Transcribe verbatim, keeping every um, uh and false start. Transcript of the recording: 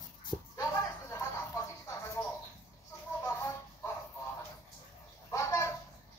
Jawaban yang sederhana, pasti kita akan ngomong. Semua bahan, bahan, bahan, badan.